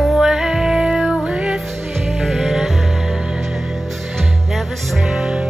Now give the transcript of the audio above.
Away with me and I never stop.